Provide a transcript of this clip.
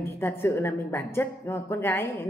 Thì thật sự là mình bản chất con gái.